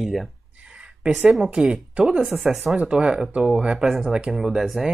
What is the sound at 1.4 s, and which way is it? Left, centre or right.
Speech, centre.